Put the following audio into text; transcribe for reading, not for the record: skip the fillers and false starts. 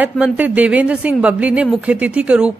मंत्री देवेंद्र सिंह बबली ने मुख्य अतिथि के रूप।